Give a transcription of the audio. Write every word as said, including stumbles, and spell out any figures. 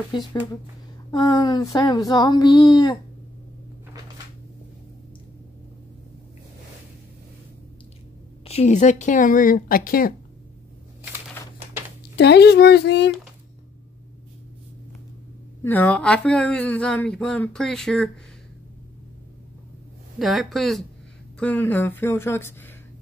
Piece of paper. Um, sign of a zombie. Jeez, I can't remember. I can't. Did I just write his name? No, I forgot he was in zombie, but I'm pretty sure that I put his, put him in the fuel trucks.